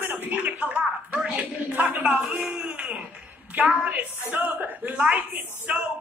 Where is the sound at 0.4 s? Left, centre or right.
Right.